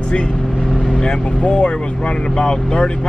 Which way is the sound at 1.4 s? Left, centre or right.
Left.